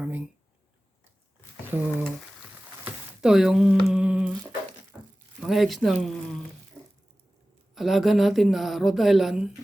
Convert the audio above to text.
Farming. So, ito yung mga eggs ng alaga natin na Rhode Island.